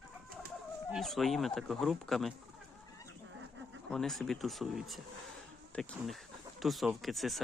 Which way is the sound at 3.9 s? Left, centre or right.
Centre.